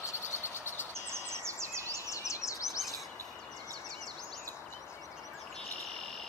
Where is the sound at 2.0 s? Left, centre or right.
Left.